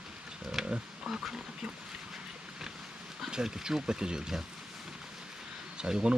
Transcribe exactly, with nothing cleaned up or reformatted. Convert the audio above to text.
자, 아, 그런 거 미역국. 자, 이렇게 쭉 벗겨져요, 그냥. 자, 요거는.